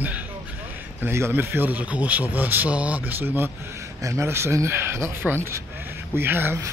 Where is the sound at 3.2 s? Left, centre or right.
Right.